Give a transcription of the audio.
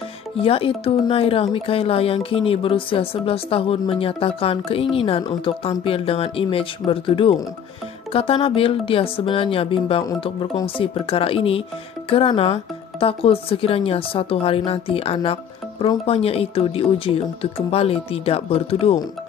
iaitu Naira Mikaela yang kini berusia 11 tahun menyatakan keinginan untuk tampil dengan imej bertudung. Kata Nabil, dia sebenarnya bimbang untuk berkongsi perkara ini kerana takut sekiranya satu hari nanti anak perempuannya itu diuji untuk kembali tidak bertudung.